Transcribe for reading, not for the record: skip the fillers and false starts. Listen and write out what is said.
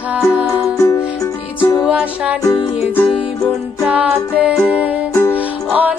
কিছু আশা নিয়ে জীবনটাতে।